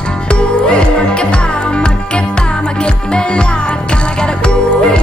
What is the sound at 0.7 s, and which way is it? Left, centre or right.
Music, left.